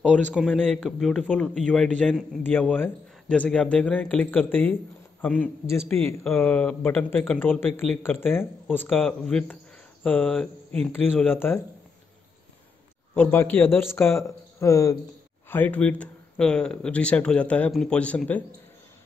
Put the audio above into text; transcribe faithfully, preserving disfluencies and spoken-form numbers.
और इसको मैंने एक beautiful you I design दिया हुआ है। जैसे कि आप देख रहे हैं, क्लिक करते ही हम जिस भी बटन पे कंट्रोल पे क्लिक करते हैं उसका विड्थ इंक्रीज़ हो जाता है और बाकी अदर्स का height width reset हो जाता है अपनी पोजीशन पे।